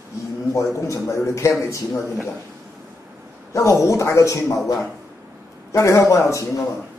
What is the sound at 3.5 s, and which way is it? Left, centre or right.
Speech, left.